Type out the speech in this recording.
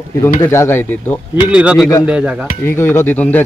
ಇದೊಂದೇ ಜಾಗ ಇದ್ದಿದ್ದು, ಈಗಲೂ ಇರೋದು ಇದೊಂದೇ ಜಾಗ. ಈಗ ಇರೋದು ಇದೊಂದೇ.